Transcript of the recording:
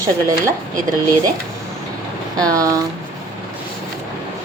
ಅಂಶಗಳೆಲ್ಲ ಇದರಲ್ಲಿ ಇದೆ.